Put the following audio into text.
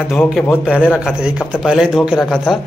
धो के बहुत पहले रखा था, एक हफ्ते पहले ही धो के रखा था।